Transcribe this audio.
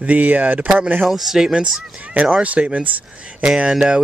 The Department of Health statements and our statements, and